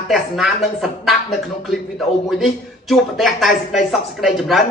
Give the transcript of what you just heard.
ទស្សនានិងស្ដាប់នៅក្នុងឃ្លីបវីដេអូមួយនេះ ជួបប្រទះតែសេចក្តីសុខសេចក្តីចម្រើន។